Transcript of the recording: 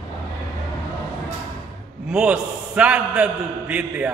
Moçada do BDA.